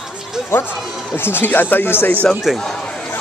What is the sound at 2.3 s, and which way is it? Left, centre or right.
Speech, centre.